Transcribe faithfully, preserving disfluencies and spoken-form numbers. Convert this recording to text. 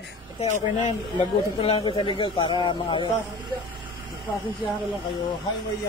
Ate, okay na yan. Mag-usap na lang ako sa legal para maayos. Magpasensyahan ko lang kayo. Highway.